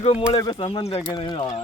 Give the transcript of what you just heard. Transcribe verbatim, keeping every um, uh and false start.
ಮೂಳೆಗೂ ಸಂಬಂಧ.